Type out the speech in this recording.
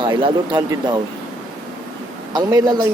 Lalo't haunted house. Ang may lalang.